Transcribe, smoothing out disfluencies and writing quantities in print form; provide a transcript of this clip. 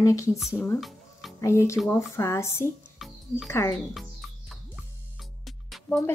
Aqui em cima. Aí aqui o alface e carne. Bom,